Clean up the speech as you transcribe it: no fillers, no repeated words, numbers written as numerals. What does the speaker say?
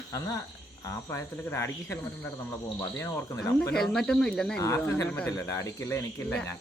അന്ന് ആ പ്രായത്തിലൊക്കെ ഡാഡിക്ക് ഹെൽമെറ്റ് ഉണ്ടായിരുന്നു നമ്മളെ പോകുമ്പോൾ. അത് ഞാൻ ഓർക്കുന്നില്ല. അന്ന് ഹെൽമെറ്റ് ഒന്നും ഇല്ലെന്ന് എനിക്ക് ആർക്കും ഹെൽമെറ്റ് ഇല്ല, ഡാഡിക്കില്ല, എനിക്കില്ല.